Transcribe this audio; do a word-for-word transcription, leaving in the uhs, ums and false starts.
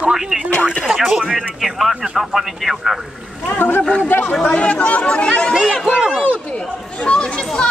Кошти йдуть. Я повинен їх мати до понеділка. То вже було десять. До якого?